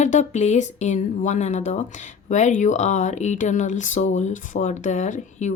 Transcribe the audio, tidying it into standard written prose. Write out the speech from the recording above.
The place in one another where you are eternal soul, for there you.